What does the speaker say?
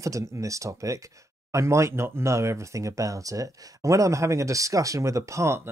Confident in this topic, I might not know everything about it. And when I'm having a discussion with a partner,